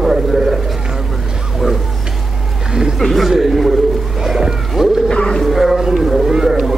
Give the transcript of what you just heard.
Mwari ndakati. Izvenyu baba. Wote.